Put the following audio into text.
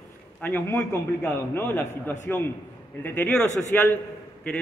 Años muy complicados, ¿no? La situación, el deterioro social que